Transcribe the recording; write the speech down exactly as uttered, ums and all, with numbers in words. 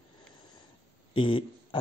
Et